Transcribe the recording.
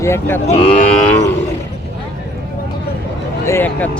এই একটা, এই একটা।